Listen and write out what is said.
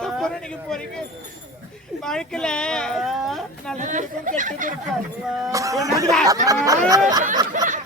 போற நீங்க போறீங்க. வாழ்க்கையில நல்லது இருக்கும், கெட்டது இருக்கும்.